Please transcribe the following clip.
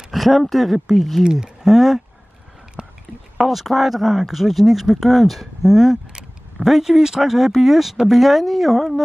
Gemtherapie, hè? Alles kwijtraken, zodat je niks meer kunt. Hè? Weet je wie straks happy is? Dat ben jij niet hoor.